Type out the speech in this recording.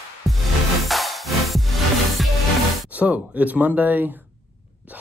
So, it's Monday.